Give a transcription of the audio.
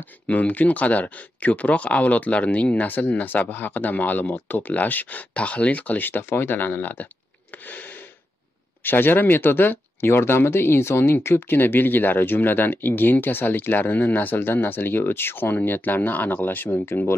Mumkin qadar ko'proq avlodlarning nasl-nasabi haqida ma'lumot to'plash, tahlil qilishda foydalaniladi. Shajara metodi yordamida insonning ko'pgina belgilari, jumladan, gen kasalliklarini nasldan naslga o'tish qonuniyatlarini aniqlash mumkin.